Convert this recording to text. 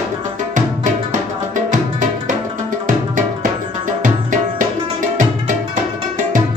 (no speech)